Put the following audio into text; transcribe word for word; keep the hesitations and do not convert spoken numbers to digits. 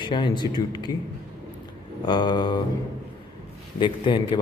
Institute की। आ, देखते हैं इनके।